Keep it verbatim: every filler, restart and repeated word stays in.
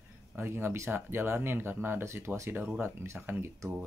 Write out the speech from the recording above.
lagi nggak bisa jalanin karena ada situasi darurat, misalkan gitu.